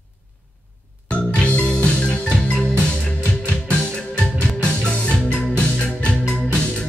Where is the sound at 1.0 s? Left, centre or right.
Left.